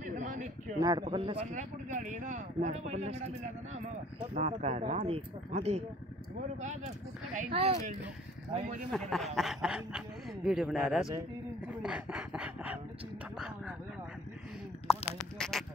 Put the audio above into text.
नाड़ पकड़ ले इसकी, नाड़ पकड़ ले इसकी। दांत काढ़ रहा, देख, हाँ देख। वीडियो बना रहा है।